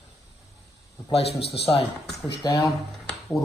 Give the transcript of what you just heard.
Replacement's the same. Push down all the